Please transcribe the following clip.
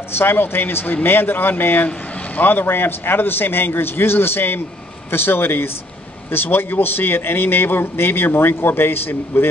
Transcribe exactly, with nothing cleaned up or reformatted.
Simultaneously manned and unmanned, on the ramps, out of the same hangars, using the same facilities. This is what you will see at any Navy, Navy or Marine Corps base in, within.